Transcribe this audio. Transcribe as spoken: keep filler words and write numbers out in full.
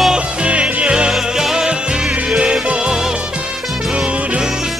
Seigneur, car tu es bon. Nous nous